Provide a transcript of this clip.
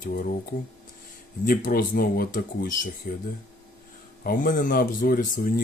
Року. Дніпро знову атакують шахеди. А в мене на обзорі сувенір.